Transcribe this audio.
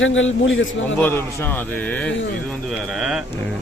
மூலிகை. 9 நிமிஷம் அது. இது வந்து வேற.